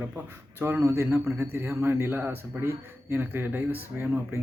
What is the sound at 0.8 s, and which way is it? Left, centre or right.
Speech, right.